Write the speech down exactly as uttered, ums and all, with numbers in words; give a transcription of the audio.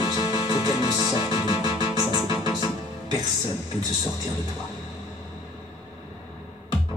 Faut qu'elle me sorte de moi. Ça, c'est pas possible. Personne peut se sortir de toi.